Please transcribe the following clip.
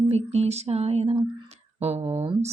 വിഘ്നേശായ നമ. ഓം.